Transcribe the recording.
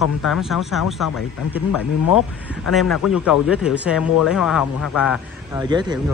0866678971. Anh em nào có nhu cầu giới thiệu xe mua lấy hoa hồng hoặc là giới thiệu người.